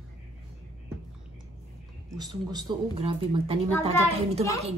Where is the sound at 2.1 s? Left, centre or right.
Centre.